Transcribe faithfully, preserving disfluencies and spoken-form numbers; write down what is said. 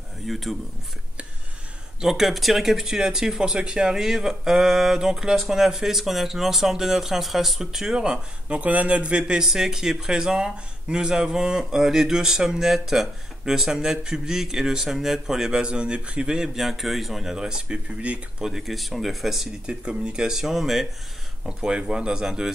YouTube vous fait. Donc, euh, petit récapitulatif pour ceux qui arrivent. Euh, donc là, ce qu'on a fait, c'est qu'on a l'ensemble de notre infrastructure. Donc, on a notre V P C qui est présent. Nous avons euh, les deux subnets, le subnet public et le subnet pour les bases de données privées, bien qu'ils ont une adresse I P publique pour des questions de facilité de communication, mais on pourrait voir dans un deuxième.